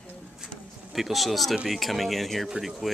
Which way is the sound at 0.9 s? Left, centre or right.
Centre.